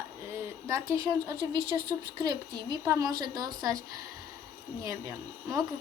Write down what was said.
Na 1000 oczywiście subskrypcji. VIPa może dostać, nie wiem, mogę.